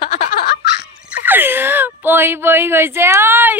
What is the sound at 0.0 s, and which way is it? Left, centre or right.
Laughter, centre.